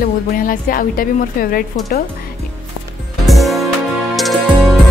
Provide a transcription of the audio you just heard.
ବହୁତ ବଢ଼ିଆ ଲାଗ୍ସି। ଆଉ ଇଟା ବି ମୋର୍ ଫେଭରାଇଟ୍ ଫଟୋ।